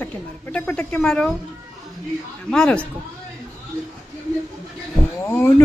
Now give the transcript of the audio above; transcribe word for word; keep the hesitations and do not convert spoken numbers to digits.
पटक के मारो, पटक पटक के मारो, मारो उसको।